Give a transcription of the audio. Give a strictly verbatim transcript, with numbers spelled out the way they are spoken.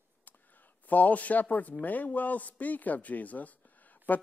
False shepherds may well speak of Jesus, but